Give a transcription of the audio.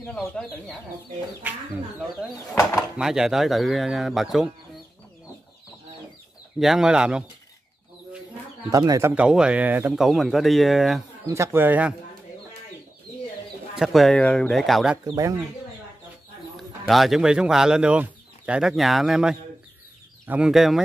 Nó lôi tới tự nhả. Ừ. Máy chạy tới tự bật xuống. Dáng mới làm luôn. Tấm này tấm cũ rồi, tấm cũ mình có đi sắt vê ha. Sắt vê để cào đất cứ bén. Rồi chuẩn bị xuống phà lên đường, chạy đất nhà anh em ơi. Ông kêu mấy.